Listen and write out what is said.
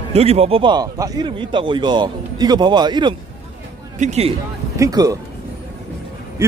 여기 봐봐봐. 다 이름이 있다고. 이거 봐봐. 이름 핑키, 핑크.